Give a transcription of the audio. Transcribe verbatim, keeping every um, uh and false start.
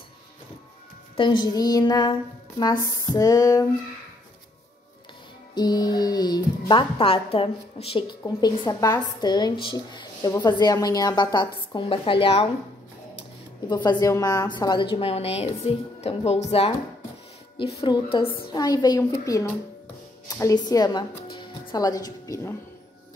Tangerina, maçã e batata. Achei que compensa bastante. Eu vou fazer amanhã batatas com bacalhau. E vou fazer uma salada de maionese, então vou usar. E frutas. Aí veio um pepino. Alice ama salada de pepino.